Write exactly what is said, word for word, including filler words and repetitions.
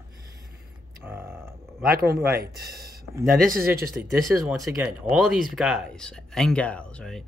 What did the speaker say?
Uh, Michael, right. Now, this is interesting. This is, once again, all these guys and gals, right?